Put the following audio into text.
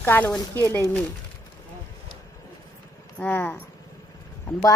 कालवण केलंय मी. हा. आणि.